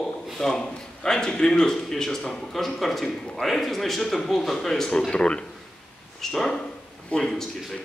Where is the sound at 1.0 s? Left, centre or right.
Centre.